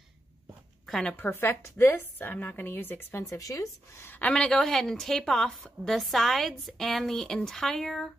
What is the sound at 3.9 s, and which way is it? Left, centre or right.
Speech, left.